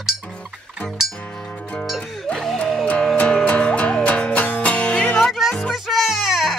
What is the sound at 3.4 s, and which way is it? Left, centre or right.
Music, left.